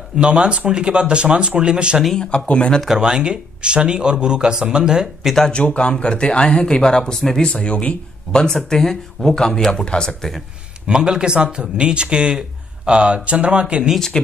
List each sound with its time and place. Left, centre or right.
0.2 s speech: centre
2.1 s speech: left
3.0 s speech: centre
5.5 s speech: left
7.5 s speech: left
8.6 s speech: centre
10.9 s speech: centre
13.9 s speech: centre